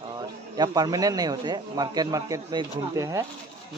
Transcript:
और यहाँ परमानेंट नहीं होते, मार्केट मार्केट में घूमते हैं।